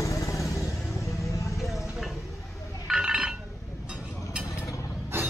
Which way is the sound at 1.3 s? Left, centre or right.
Left.